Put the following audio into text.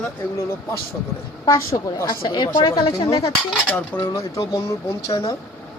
এগুলো হলো 500 করে। 500 করে। আচ্ছা, এরপরে কালেকশন দেখাচ্ছি। তারপরে হলো এটাও মন্নুর বোন চায়না।